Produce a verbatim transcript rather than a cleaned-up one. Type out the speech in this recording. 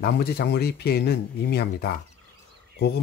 나머지 작물의 피해는 미미합니다. 고급.